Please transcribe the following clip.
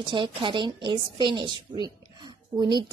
Cutting is finished. We need.